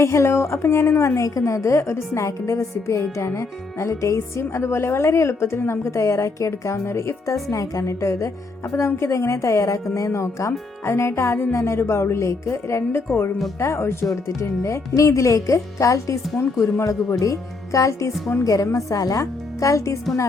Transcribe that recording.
Hello, അപ്പോൾ ഞാനിന്ന് വന്നേക്കുന്നത് ഒരു സ്നാക്കിന്റെ റെസിപ്പി ആയിട്ടാണ്. നല്ല ടേസ്റ്റിയും അതുപോലെ വളരെ എളുപ്പത്തിൽ നമുക്ക് തയ്യാറാക്കിയെടുക്കാവുന്ന ഒരു ഇഫ്താർ സ്നാക്കാണ് കേട്ടോ ഇത്. അപ്പോൾ നമുക്കിതെങ്ങനെ തയ്യാറാക്കുന്നതെന്ന് നോക്കാം. അതിനായിട്ട് ആദ്യം തന്നെ ഒരു ബൗളിലേക്ക് 2 കോഴിമുട്ട ഒഴിച്ചു കൊടുത്തിട്ടുണ്ട്. ഇനി ഇതിലേക്ക് 1/4 ടീസ്പൂൺ കുരുമുളക് പൊടി, 1/4 ടീസ്പൂൺ ഗരം മസാല, 1/4 ടീസ്പൂൺ.